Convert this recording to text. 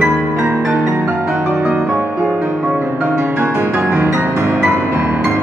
(no speech)